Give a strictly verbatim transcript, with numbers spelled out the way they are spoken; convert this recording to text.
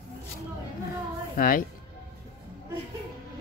Đấy.